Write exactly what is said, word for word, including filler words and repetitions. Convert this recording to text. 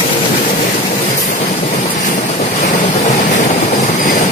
(no speech)